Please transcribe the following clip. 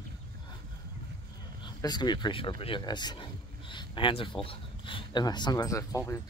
This is gonna be a pretty short video, guys. My hands are full and my sunglasses are falling.